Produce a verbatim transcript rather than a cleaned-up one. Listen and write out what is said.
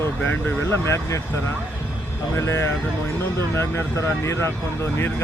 Band ಇವೆಲ್ಲ magnet ಥರ. ಆಮೇಲೆ ಅದನ್ನು ಇನ್ನೊಂದು ಮ್ಯಾಗ್ನೆಟ್ ಥರ ನೀರು ಹಾಕ್ಕೊಂಡು ನೀರಿಗೆ.